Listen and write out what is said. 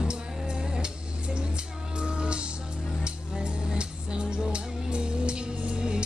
Words in tongue, well, it's overwhelming.